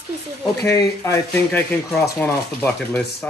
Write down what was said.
Okay, I think I can cross one off the bucket list.